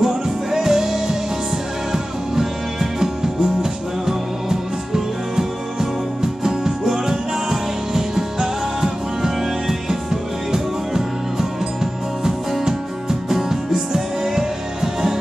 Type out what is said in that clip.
Wanna face somewhere when the clouds roll. What a light I pray for your Is there?